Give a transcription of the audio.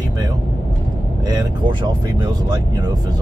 Female. And of course, all females are like, you know, if it's